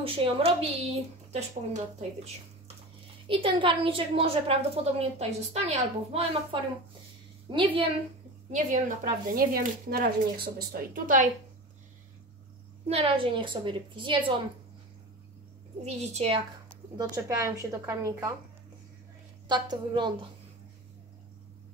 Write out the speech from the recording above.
Się ją robi i też powinna tutaj być. I ten karmniczek może prawdopodobnie tutaj zostanie, albo w małym akwarium. Nie wiem, nie wiem, naprawdę nie wiem. Na razie niech sobie stoi tutaj. Na razie niech sobie rybki zjedzą. Widzicie, jak doczepiają się do karmnika. Tak to wygląda.